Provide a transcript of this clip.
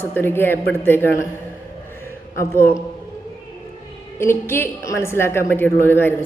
ഒരു ഗ്യാപ്പ് എടുത്തേക്കാണ്. അപ്പോൾ എനിക്ക് മനസ്സിലാക്കാൻ പറ്റിയിട്ടുള്ളൊരു കാര്യം.